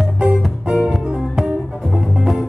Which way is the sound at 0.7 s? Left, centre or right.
Centre.